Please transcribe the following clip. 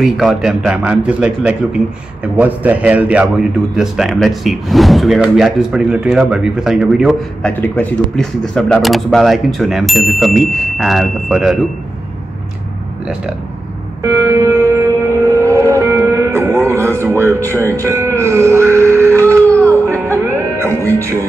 Goddamn time. I'm just like looking like what's the hell they are going to do this time. Let's see. So we are going to react to this particular trailer, but before starting the video, I'd like to request you to please click the subscribe button, also bell icon, so never miss from me. And without further ado, let's start. The world has a way of changing, and we change.